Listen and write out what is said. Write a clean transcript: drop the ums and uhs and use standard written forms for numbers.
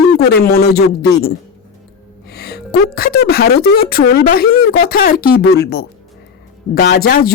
করে মনোযোগ দিন। কুখ্যাত ভারতীয় ট্রোল বাহিনীর কথা আর কি বলবো। গাজা।